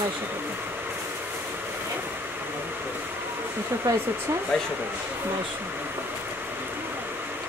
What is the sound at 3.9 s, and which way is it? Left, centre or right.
Speech, right.